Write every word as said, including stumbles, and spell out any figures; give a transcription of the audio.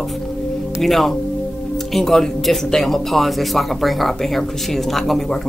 You know, you can go to different things. I'm gonna pause this so I can bring her up in here because she is not gonna be working.